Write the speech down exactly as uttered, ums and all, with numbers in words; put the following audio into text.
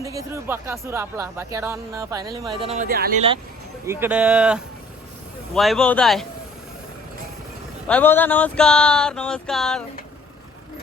केसरी बकासूर आपला बाक्याडॉन फायनली मैदानामध्ये आलेला आहे. इकडं वैभवदा आहे. वैभवदा, नमस्कार, नमस्कार.